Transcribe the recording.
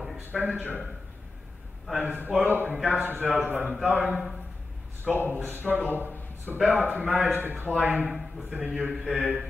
Expenditure. And as oil and gas reserves run down, Scotland will struggle, so better to manage decline within the UK.